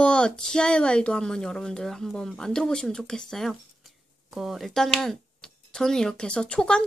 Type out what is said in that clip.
DIY도 한번 여러분들 한번 만들어 보시면 좋겠어요. 일단은 저는 이렇게 해서 초감.